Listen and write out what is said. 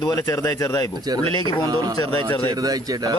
ഇതുപോലെ ചെറുതായി ചെറുതായി പോകും. ഉള്ളിലേക്ക് പോകുന്തോറും ചെറുതായി ചെറുതായി. ചെറുതായി. അപ്പൊ.